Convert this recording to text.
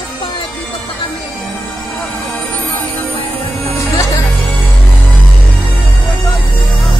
Part, dito pa kami.